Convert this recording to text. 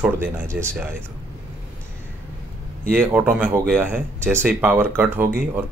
छोड़ देना है जैसे आए तो। ये ऑटो में हो गया है। जैसे ही पावर कट होगी और।